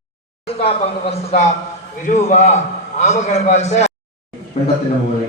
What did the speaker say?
പങ്കവസ്തുത വിരൂപ ആമഗർഭ. പിണ്ടത്തിന്റെ മുകളിൽ.